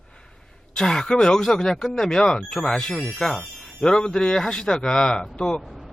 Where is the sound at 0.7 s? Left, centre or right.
Centre.